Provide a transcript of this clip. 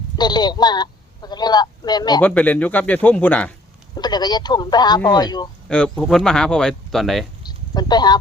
ได้เลขมาเพิ่นก็เลยว่าแม่แม่ โอ้เพิ่นไปเล่นอยู่กับยายทุ่มพุ่นน่ะ เพิ่นเลยก็จะทุ่มไปหาพ่ออยู่ เออเพิ่นมาหาพ่อไว้ตอนไหน เพิ่นไปหา